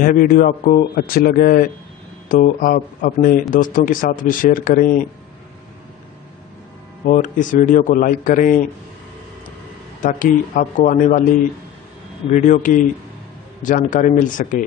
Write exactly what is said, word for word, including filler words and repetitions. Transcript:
यह वीडियो आपको अच्छी लगे तो आप अपने दोस्तों के साथ भी शेयर करें और इस वीडियो को लाइक करें ताकि आपको आने वाली वीडियो की जानकारी मिल सके।